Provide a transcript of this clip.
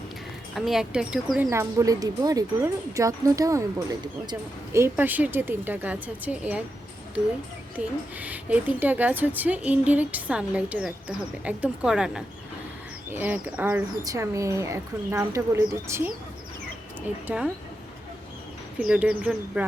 আমি একটা একটা করে নাম বলে দিব আর এগুলোর যত্নটাও আমি বলে দিব। যেমন এই পাশের যে তিনটা গাছ আছে, 1 2 3, এই তিনটা গাছ হচ্ছে ইনডিরেক্ট সানলাইটে রাখতে হবে, একদম কড়া না। আর হচ্ছে আমি এখন নামটা বলে দিচ্ছি, এটা ফিলোডেন্ড্রন।